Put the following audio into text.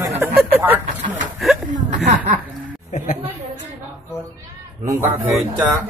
Numpak becak.